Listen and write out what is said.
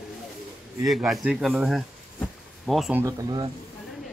ये गाजरी कलर है, बहुत सुंदर कलर है।